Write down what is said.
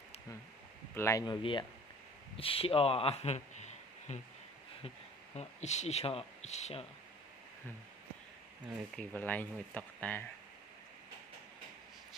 បលែងមកវាអ៊ីអអ៊ីអ៊ីគេបលែងមួយតុកតា។